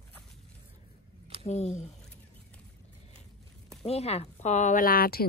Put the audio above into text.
นี่ค่ะ พอเวลาถึง